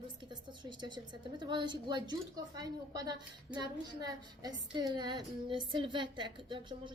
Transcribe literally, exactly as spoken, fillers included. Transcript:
Bluzki to sto trzydzieści osiem centymetrów, ona się gładziutko, fajnie układa na różne style mm, sylwetek, także możecie.